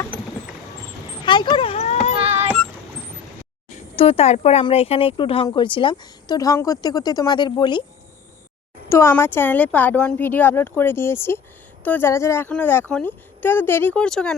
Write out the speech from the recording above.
High করো, high. তো তারপর আমরা এখানে একটু ঢং করছিলাম। তো ঢং করতে করতে তোমাদের বলি, তো আমার চ্যানেলে part 1 video upload করে দিয়েছি। তো যারা যারা এখনও দেখোনি, তো এত দেরি করছো কেন?